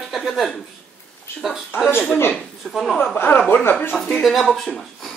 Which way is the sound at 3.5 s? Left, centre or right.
Left.